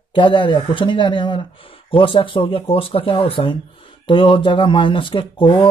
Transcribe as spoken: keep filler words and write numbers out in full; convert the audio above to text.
क्या जा रहा है, कुछ नहीं जा रहा हमारा। कोस एक्स हो गया, कोस का क्या हो साइन, तो ये हो जाएगा माइनस के को।